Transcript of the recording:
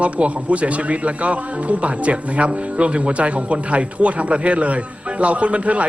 รอบครัวของผู้เสียชีวิต และก็ผู้บาดเจ็บนะครับ รวมถึงหัวใจของคนไทยทั่วทั้งประเทศเลยเหล่าคนบันเทิงหลาย